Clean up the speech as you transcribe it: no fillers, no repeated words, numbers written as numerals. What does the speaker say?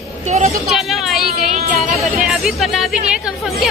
तेरा तो चलो आई गई 11 बजे, अभी पता भी नहीं है कंफर्म कि।